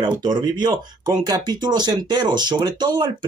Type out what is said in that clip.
Autor vivió, con capítulos enteros, sobre todo al